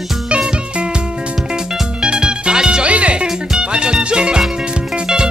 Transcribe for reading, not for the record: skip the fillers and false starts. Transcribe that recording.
Macho ine, macho chupa.